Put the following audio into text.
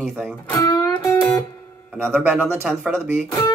Anything. Another bend on the 10th fret of the B.